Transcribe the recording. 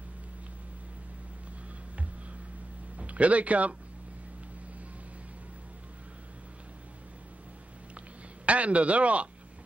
Here they come. And they're off.